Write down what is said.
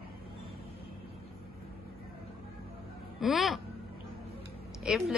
এইফালে।